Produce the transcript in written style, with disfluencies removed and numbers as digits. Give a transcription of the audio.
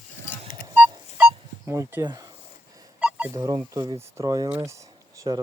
Мульті від ґрунту відстроїлись. Ще раз.